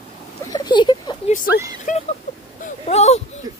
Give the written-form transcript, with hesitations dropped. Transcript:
You're so... Bro.